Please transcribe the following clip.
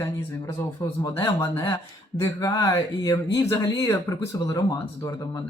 Разом з Моне, Мане, Дега, і їй взагалі приписували роман з Едуардом Мане.